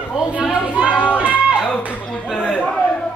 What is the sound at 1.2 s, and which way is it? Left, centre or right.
Music, right.